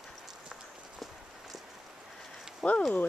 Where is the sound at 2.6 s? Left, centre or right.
Centre.